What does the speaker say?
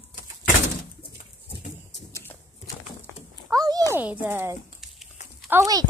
Oh yay, oh wait,